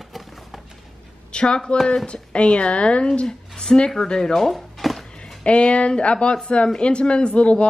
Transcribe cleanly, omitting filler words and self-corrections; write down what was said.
Chocolate and snickerdoodle. And I bought some Entenmann's little